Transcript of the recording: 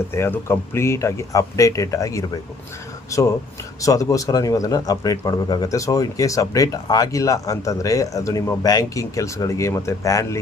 ಅದು ಕಂಪ್ಲೀಟಾಗಿ ಅಪ್ಡೇಟೆಡ್ ಆಗಿರಬೇಕು. ಸೊ ಅದಕ್ಕೋಸ್ಕರ ನೀವು ಅದನ್ನು ಅಪ್ಡೇಟ್ ಮಾಡಬೇಕಾಗತ್ತೆ. So in case update ಆಗಿಲ್ಲ ಅಂತಂದರೆ ಅದು ನಿಮ್ಮ ಬ್ಯಾಂಕಿಂಗ್ ಕೆಲಸಗಳಿಗೆ ಮತ್ತು ಪ್ಯಾನ್.